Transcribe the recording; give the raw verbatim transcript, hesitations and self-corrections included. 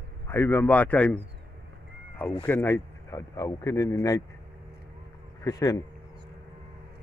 I remember a time I working night, I, I working in the night, fishing.